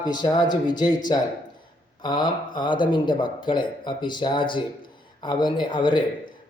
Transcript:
പിശാച് വിജയിച്ചാൽ ആ ആദമിന്റെ മക്കളെ ആ പിശാച് അവരെ.